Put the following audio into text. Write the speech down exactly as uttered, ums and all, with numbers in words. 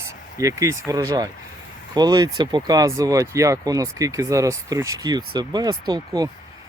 Якийсь врожай. Хвалиться, показувати, як воно, скільки зараз стручків, це без толку.